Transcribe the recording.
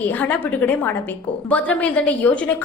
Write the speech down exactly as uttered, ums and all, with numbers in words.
ಹಣ ಬಿಡುಗಡೆ ಮಾಡಬೇಕು. ಭದ್ರಾ ಮೇಲ್ದಂಡೆ ಯೋಜನೆ.